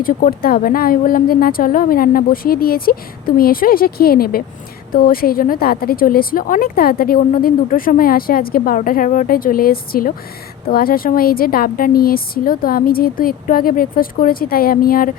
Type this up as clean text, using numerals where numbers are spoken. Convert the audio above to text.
কিছু করতে হবে না। আমি বললাম যে না চলো, আমি রান্না বসিয়ে দিয়েছি, তুমি এসো, এসে খেয়ে নেবে। তো সেই জন্য তাড়াতাড়ি চলে এসেছিলো, অনেক তাড়াতাড়ি। অন্যদিন 2টোর সময় আসে, আজকে 12টা 12:30টায় চলে এসেছিলো। তো আসার সময় এই যে ডাবটা নিয়ে এসেছিলো। তো আমি যেহেতু একটু আগে ব্রেকফাস্ট করেছি, তাই আমি আর